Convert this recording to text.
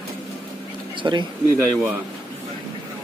Sorry. Ini Daiwa.